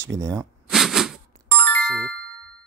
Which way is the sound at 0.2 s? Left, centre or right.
Centre.